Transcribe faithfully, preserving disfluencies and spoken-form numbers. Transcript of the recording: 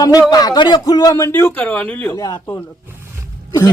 અમની પાઘડીઓ ખુલવા માંડી, શું કરવાનું લ્યો? એટલે આ તો.